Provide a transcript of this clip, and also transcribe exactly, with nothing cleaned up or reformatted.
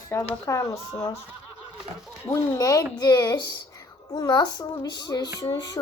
Bakar mısınız? Bu nedir? Bu nasıl bir şey? Şunu.